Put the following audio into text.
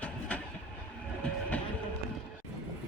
(no speech)